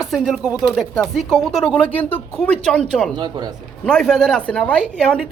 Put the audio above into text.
সেঞ্জেল কবুতর দেখতে আসি, কবুতরগুলো কিন্তু খুবই চঞ্চল। 9 পরে আছে। 9 ফেদার আছে না ভাই? এখন।